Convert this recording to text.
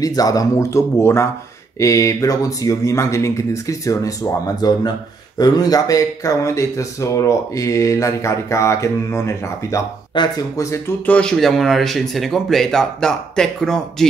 Utilizzata, molto buona e ve lo consiglio, vi manca il link in descrizione su Amazon. L'unica pecca, come ho detto, è solo la ricarica che non è rapida. Ragazzi, con questo è tutto, ci vediamo in una recensione completa da TecnoG.